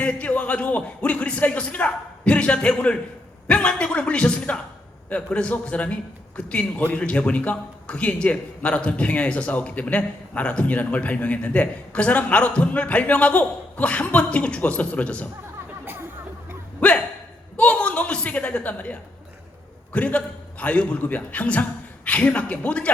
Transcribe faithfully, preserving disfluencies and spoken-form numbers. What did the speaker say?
뛰어와가지고 우리 그리스가 이겼습니다. 페르시아 대군을 백만 대군을 물리쳤습니다. 예, 그래서 그 사람이 그 뛴 거리를 재보니까 그게 이제 마라톤 평야에서 싸웠기 때문에 마라톤이라는 걸 발명했는데 그 사람 마라톤을 발명하고 그거 한 번 뛰고 죽었어, 쓰러져서. 왜? 너무 너무 세게 달렸단 말이야. 그러니까 과유불급이야. 항상 알맞게 뭐든지.